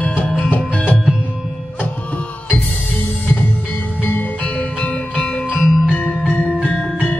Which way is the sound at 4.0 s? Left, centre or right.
Left.